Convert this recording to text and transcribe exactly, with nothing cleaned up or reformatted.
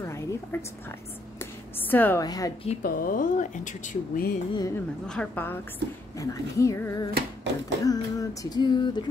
Variety of art supplies. So I had people enter to win my little heart box, and I'm here dun, dun, dun, to do the